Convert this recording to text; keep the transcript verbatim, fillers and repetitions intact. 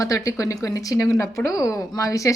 తోటి కొన్ని కొన్ని చిన్నగా ఉన్నప్పుడు మా విశేష.